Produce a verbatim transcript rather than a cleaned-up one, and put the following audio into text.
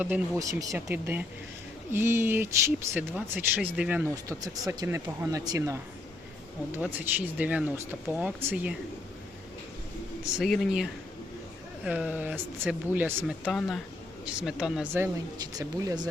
один вісімдесят іде. І чіпси двадцять шість дев'яносто. Це, кстати, непогана ціна. От двадцять шість дев'яносто по акції. Сирні, е, цибуля, сметана, чи сметана зелень, чи цибуля зелень.